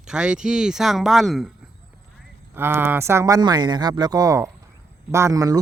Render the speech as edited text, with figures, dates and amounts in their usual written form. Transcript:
ใครที่สร้างบ้านใหม่นะครับ แล้วก็ บ้านมันรู้